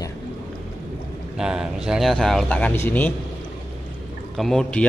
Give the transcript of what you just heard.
Nah, misalnya saya letakkan di sini. Kemudian